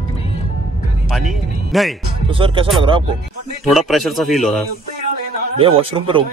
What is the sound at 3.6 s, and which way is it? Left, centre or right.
Speech, centre.